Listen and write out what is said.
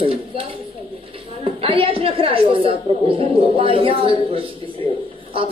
Ajde, ja ću na kraju onda prokomentarišati. Pa ja.